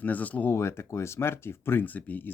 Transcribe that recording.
Не заслуговує такої смерті, в принципі, і.